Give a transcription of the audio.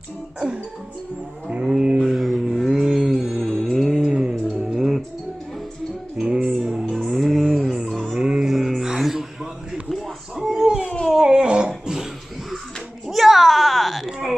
Ya.